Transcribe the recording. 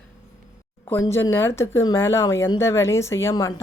கொஞ்ச நேரத்துக்கு மேலே அவன் எந்த வேலையும் செய்ய மாட்டான்.